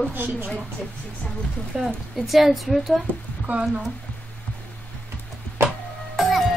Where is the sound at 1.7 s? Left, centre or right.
Centre.